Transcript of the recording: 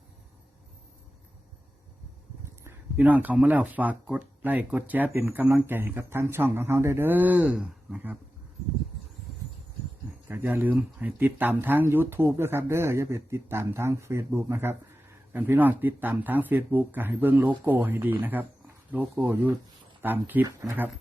พี่น้องเข้ามาแล้วฝากกดไลค์กดแชร์เป็นกำลังใจให้กับทางช่องของเราได้เด้อนะครับ ก็อย่าลืมให้ติดตามทาง YouTube ด้วยครับเด้ออย่าไปติดตามทาง Facebook นะครับ กันพี่น้องติดตามทาง Facebook ก็ให้เบิ่งโลโก้ให้ดีนะครับ โลโก้อยู่ตามคลิปนะครับ